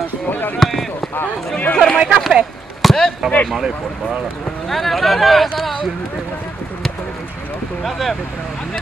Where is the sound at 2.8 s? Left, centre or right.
Centre.